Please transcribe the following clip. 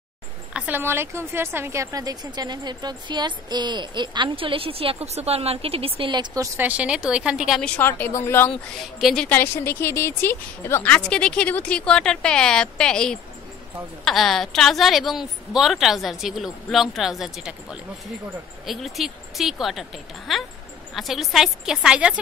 আসসালামু আলাইকুম ভিউয়ার্স, আমি কি আপনারা দেখছেন channel help viewers. আমি চলে এসেছি ইয়াকুব সুপার মার্কেটে বিসমিল্লাহ এক্সপোর্টস ফ্যাশনে। তো এখান থেকে আমি শর্ট এবং লং গেঞ্জির কালেকশন দেখিয়ে দিয়েছি এবং আজকে দেখিয়ে দেবো 3 কোয়ার্টার ট্রাউজার এবং বড় ট্রাউজার, যেগুলো লং ট্রাউজার যেটাকে বলে, এগুলো থ্রি কোয়ার্টারটা এটা। হ্যাঁ, আচ্ছা, এগুলো সাইজ আছে?